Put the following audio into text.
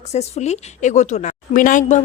Successfully এগোতো না। বিনায়কবাবু।